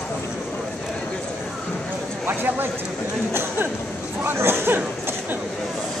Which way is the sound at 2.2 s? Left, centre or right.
Right.